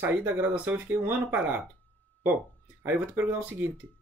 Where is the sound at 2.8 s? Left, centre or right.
Right.